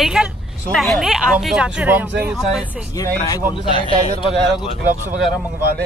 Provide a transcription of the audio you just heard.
ख्याल पहले आते जाते रहे होंगे यहाँ पर से। नहीं, शुभम से सैनिटाइजर वगैरह कुछ ग्लव्स वगैरह मंगवा ले।